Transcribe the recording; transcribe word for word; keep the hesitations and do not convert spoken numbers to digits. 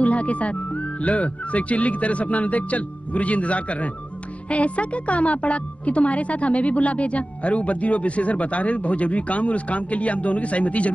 दूल्हा के साथ। लो शेख चिल्ली की तरह सपना न देख, चल गुरुजी इंतजार कर रहे हैं। ऐसा क्या काम आ पड़ा कि तुम्हारे साथ हमें भी बुला भेजा? अरे वो बद्दी और विशेषर बता रहे हैं बहुत जरूरी काम है और उस काम के लिए हम दोनों की सहमति जरूरी।